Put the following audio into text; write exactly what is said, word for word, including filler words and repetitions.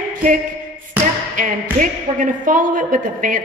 Kick, step, and kick. We're gonna follow it with a fancy.